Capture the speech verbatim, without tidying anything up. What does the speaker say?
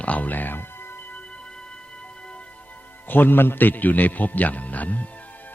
เอาแล้ว คนมันติดอยู่ในภพอย่างนั้น